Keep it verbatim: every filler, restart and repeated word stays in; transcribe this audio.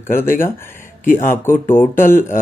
कर देगा कि आपको टोटल।